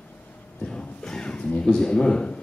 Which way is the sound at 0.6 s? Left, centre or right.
Centre.